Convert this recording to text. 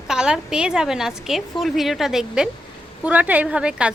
Colour পেয়ে যাবেন আজকে। ফুল ভিডিওটা দেখবেন, পুরোটা এইভাবে কাজ।